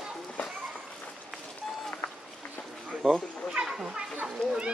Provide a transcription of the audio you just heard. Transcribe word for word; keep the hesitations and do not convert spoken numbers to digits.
ហ៎។